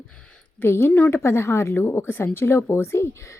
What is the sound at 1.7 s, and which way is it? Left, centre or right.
A woman's voice, left.